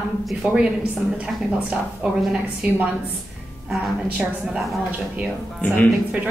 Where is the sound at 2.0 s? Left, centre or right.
Centre.